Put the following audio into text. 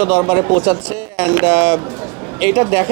দরবারে পৌঁছাচ্ছে। অ্যান্ড এটা দেখা।